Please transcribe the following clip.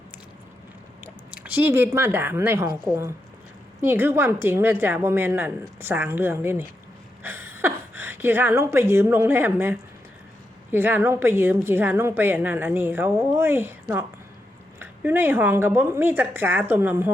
ชีวิตมาดามในฮ่องกง นี่คือความจริงเด้อจ้ะบ่แม่นอันสร้างเรื่องเด้นี่ ขี้คร้านลงไปยืมโรงแรมแหม ขี้คร้านลงไปยืมขี้คร้านลงไปอันนั้นอันนี้เขาโอ้ยเนาะ อยู่ในห้องก็บ่มีแต่กาต้มน้ำ